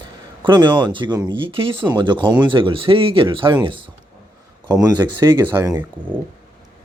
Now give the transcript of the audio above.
그러면 지금 이 케이스는 먼저 검은색을 3개를 사용했어. 검은색 3개 사용했고.